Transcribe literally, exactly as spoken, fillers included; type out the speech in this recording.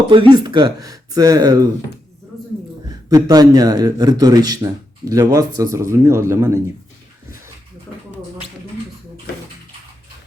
Повістка — це е, Зрозуміло. Питання риторичне. Для вас це зрозуміло, для мене ні. Прокурор, ваша думка з цього приводу?